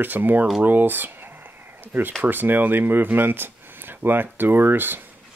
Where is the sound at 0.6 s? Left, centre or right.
Right.